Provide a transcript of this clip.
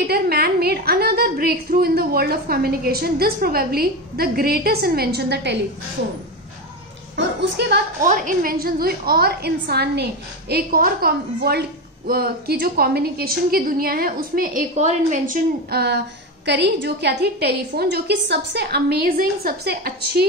Later, man made another breakthrough in the world of communication. This probably the greatest invention, the telephone. और उसके बाद और invention हुई और इंसान ने एक और वर्ल्ड की जो कम्युनिकेशन की दुनिया है उसमें एक और इन्वेंशन करी जो क्या थी, टेलीफोन, जो कि सबसे अमेजिंग, सबसे अच्छी।